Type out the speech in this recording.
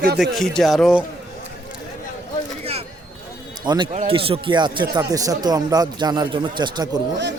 দেখি যে আরো অনেক কৃষকই আছে, তাদের সাথেও আমরা জানার জন্য চেষ্টা করব।